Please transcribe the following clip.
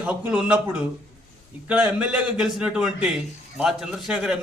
హక్కులు ఉన్నప్పుడు ఇక్కడ ఎమ్మెల్యేగా గెలిచినటువంటి మా చంద్రశేఖర్.